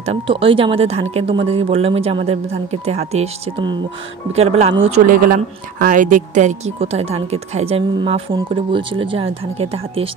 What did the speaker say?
তো ওই যে আমাদের ধান ক্ষেত, তোমাদেরকে বললাম যে আমাদের ধান খেতে হাতি এসছে। তো বিকালবেলা আমিও চলে গেলাম আর দেখতে আর কি কোথায় ধান ক্ষেত খায়। যে আমি মা ফোন করে বলছিল যে ধান খেতে হাতি এসছে।